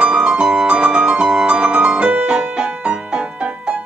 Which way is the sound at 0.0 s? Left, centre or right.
Centre.